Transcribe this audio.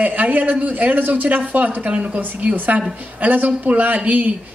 Aí elas vão tirar foto que ela não conseguiu, sabe? Elas vão pular ali.